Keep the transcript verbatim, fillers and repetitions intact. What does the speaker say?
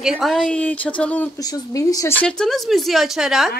Ay, çatalı unutmuşuz. Beni şaşırttınız müziği açarak.